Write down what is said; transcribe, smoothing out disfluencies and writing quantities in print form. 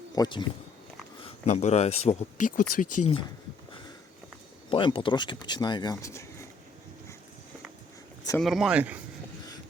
Потім набирає свого піку цвітіння, потім потрошки починає в'янути. Це нормально.